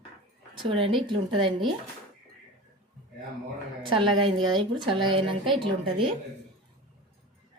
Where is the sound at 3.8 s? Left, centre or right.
Centre.